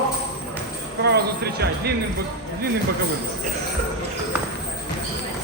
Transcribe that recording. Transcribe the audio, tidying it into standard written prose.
Справа зустрічай. Длинним боковим.